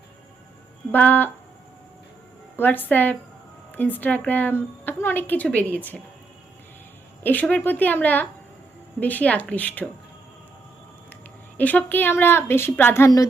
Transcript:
বা WhatsApp, Instagram, এখন অনেক কিছু বেরিয়েছে। এসবের প্রতি আমরা বেশি আকৃষ্ট, এসবকেই আমরা বেশি প্রাধান্য।